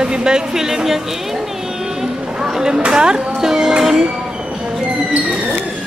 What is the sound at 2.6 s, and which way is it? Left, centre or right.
A woman's voice, right.